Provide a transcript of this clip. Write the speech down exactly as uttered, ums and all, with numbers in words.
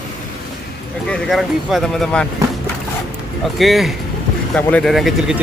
Oke, sekarang pipa teman-teman. Oke, kita mulai dari yang kecil-kecil.